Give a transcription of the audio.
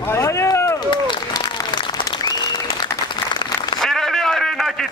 Այո։ Սիրելի հայրենակիցներ,